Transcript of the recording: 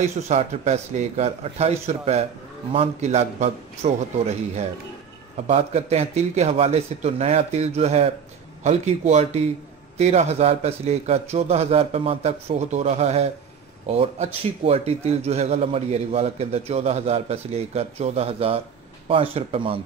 260 रुपये से लेकर 2800 रुपये मन की लगभग फ़रोख्त हो रही है। अब बात करते हैं तिल के हवाले से, तो नया तिल जो है हल्की क्वालिटी 13,000 रुपये से लेकर 14,000 रुपये मन तक फ़रोख्त हो रहा है और अच्छी क्वालिटी तिल जो है गला मंडी हरीवाला के अंदर 14,000 रुपये से लेकर 14,500 रुपये मन।